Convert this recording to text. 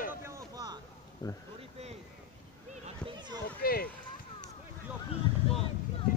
Dobbiamo fare? Lo ripeto, attenzione. Ok. Io punto.